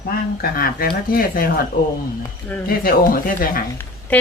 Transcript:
บ้างก็หาบอะไรมาเทใส่หอดองค์เทใส่องค์หรือเทใส่ไห เท